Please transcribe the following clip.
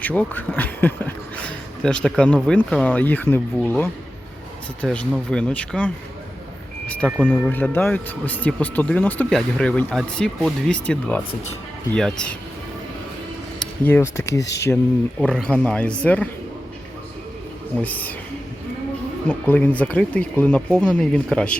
Чок. Теж така новинка, їх не було. Це теж новиночка. Ось так вони виглядають. Ось ці по 195 гривень, а ці по 225. Є ось такий ще органайзер. Ось. Ну, коли він закритий, коли наповнений, він краще.